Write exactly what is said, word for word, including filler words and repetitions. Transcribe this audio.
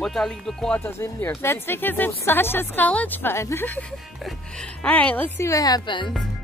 But I leave the quarters in there. So That's because it's Sasha's college fund. All right, let's see what happens.